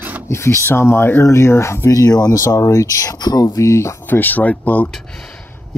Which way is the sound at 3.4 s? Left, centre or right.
Left.